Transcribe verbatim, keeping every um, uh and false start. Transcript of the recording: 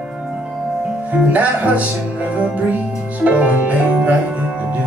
And that Hudson River breeze blowing me right in the dew.